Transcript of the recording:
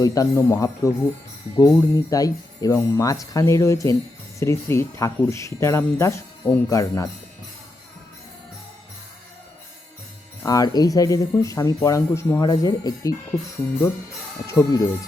চৈতন্য মহাপ্রভু, গৌরনিতাই এবং মাঝখানে রয়েছেন শ্রী শ্রী ঠাকুর সীতারাম দাস ওঙ্কারনাথ। আর এই সাইডে দেখুন স্বামী পরাঙ্কুশ মহারাজের একটি খুব সুন্দর ছবি রয়েছে।